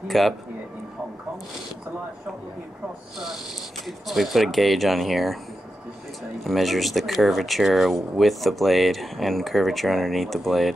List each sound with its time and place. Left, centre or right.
0.1 s speech: centre
3.8 s speech: centre
6.4 s speech: centre